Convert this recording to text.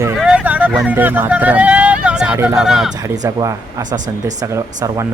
वंदे मातरम. झाडे लावा, झाडे जगवा असा संदेश सर्वांना.